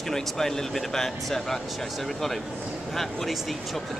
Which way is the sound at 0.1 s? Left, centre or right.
Centre.